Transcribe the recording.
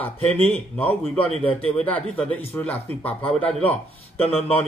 ဖဲန့ၣ် ဝံၤဘျီန့ၣ်ဒီး တဲဝဲဒၣ်ဒ်သိးဒီးအံၣ်စရ့လးသုးပာ်ဖျါဝဲဒၣ်န့ၣ်လီၤ. တနီၤနီၤန့